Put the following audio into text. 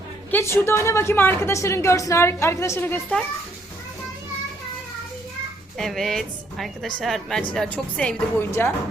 Geç şurada oyna bakayım, arkadaşların görsün. Arkadaşlarına göster. Evet arkadaşlar, Mertçiler çok sevdi bu oyuncağı.